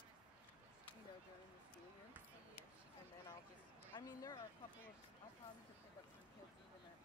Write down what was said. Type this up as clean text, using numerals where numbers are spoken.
You know, during the school year. And then I'll just, I mean, there are a couple of, I probably could pick up some kids even at